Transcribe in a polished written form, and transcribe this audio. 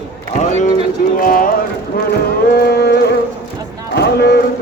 আলোর দুয়ার খোলো, আলোর।